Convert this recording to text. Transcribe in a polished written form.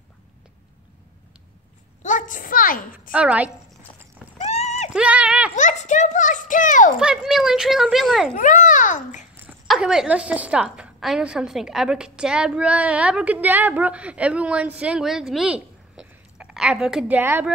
Let's fight. All right. What's 2 plus 2? 5 million trillion billion. Wrong. Okay, wait, let's just stop. I know something. Abracadabra, abracadabra. Everyone sing with me. Abracadabra.